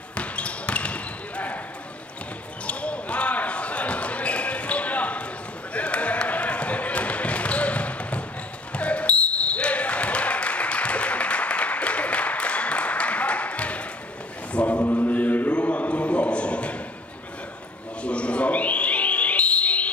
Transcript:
Foul på nummer 9 Örebro, Anton Karlsson. Hans första foul.